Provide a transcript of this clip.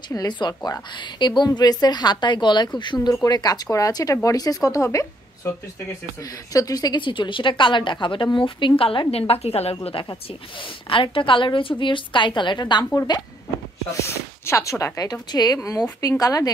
Less work করা এবং ড্রেসের হাতায় গলায় খুব সুন্দর করে কাজ করা আছে। এটা বডি সাইজ কত হবে? 36 থেকে 46। 36 থেকে 46। এটা কালার দেখাবো, এটা move pink colour, দেন বাকি কালারগুলো দেখাচ্ছি। আরেকটা কালার রয়েছে বিয়ার স্কাই কালার, এটার দাম পড়বে 700 টাকা। এটা হচ্ছে move pink colour.